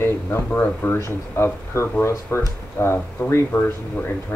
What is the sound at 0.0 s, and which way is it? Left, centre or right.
Speech, left.